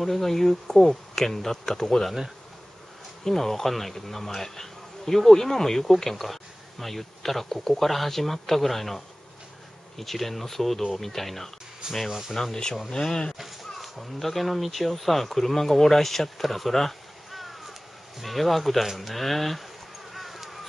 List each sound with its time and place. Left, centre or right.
0.0 s bee: centre
3.3 s bee: centre
9.9 s speech: centre
11.8 s speech: right
12.4 s bee: centre
12.9 s speech: centre
13.7 s speech: centre
20.1 s clip-clop: centre